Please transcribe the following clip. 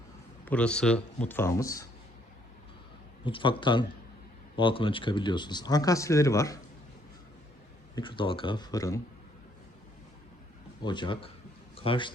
Burası mutfağımız. Mutfaktan balkona çıkabiliyorsunuz. Ankastreleri var. Mikrodalga, fırın, ocak. Karşı